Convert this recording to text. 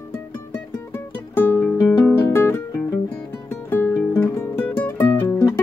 (no speech)